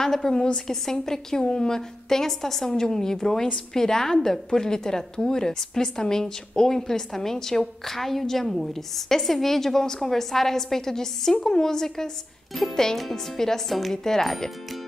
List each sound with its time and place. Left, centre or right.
0.0 s a woman's voice: centre
1.8 s a woman's voice: centre